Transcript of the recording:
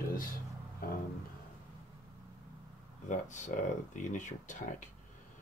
That's the initial tack.